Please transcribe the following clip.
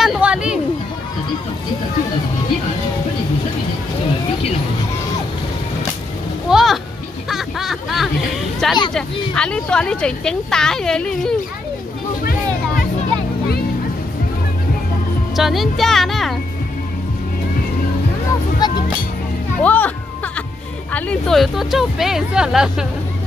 Tua linh. Wow. Chả đi chả, ali tua li chạy chân tay rồi đi. Cho nên cha nè. Wow. Ali tôi châu bê sợ là.